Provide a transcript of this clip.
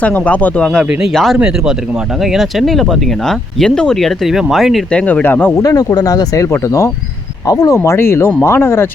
அரசாங்கம் காப்பாற்றுவாங்க அப்படின்னு யாருமே எதிர்பார்த்துருக்க மாட்டாங்க. ஏன்னா சென்னையில் பார்த்தீங்கன்னா எந்த ஒரு இடத்துலையுமே மழைநீர் தேங்க விடாமல் உடனுக்குடனாக செயல்பட்டதும் அவ்வளோ மழையிலும் மாநகராட்சி.